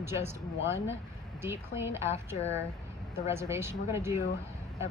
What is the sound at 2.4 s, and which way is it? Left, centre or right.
Speech, left.